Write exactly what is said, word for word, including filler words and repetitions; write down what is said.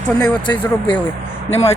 Вони оце й зробили. Немає.